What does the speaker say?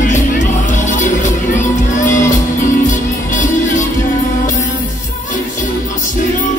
Still.